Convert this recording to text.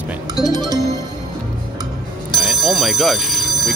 Spin. Alright. Oh my gosh. We